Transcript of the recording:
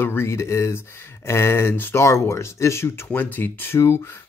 Read is. And Star Wars issue 22.